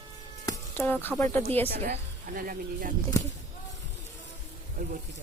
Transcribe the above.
চলো খাবারটা দিয়ে আসি দেখি।